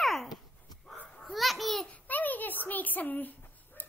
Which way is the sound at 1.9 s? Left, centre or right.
Left.